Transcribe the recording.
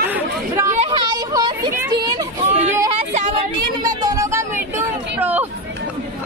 ये है आईफोन 16, ये है 17, मैं दोनों का मिडू प्रो।